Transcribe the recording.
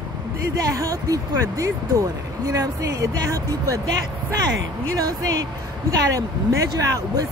Is that healthy for this daughter? You know what I'm saying? Is that healthy for that son? You know what I'm saying? We got to measure out what's